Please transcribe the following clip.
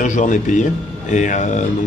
Joueur n'est payé. Et donc